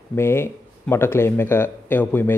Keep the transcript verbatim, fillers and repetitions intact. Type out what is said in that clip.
මේ මට ක්ලේම් එක එවපු ඉමේජ්.